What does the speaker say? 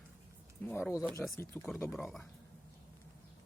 Ну, а Роза вже свій цукор добрала.